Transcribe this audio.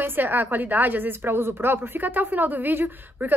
Conhecer a qualidade, às vezes para uso próprio, fica até o final do vídeo, porque eu